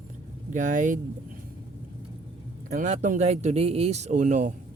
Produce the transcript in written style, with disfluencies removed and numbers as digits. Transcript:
Guide. Ang atong guide today is Uno.